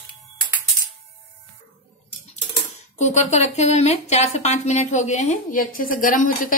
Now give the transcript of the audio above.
Cooker को रखे हुए हमें 4 से 5 मिनट हो गए हैं। ये अच्छे से गर्म हो चुका।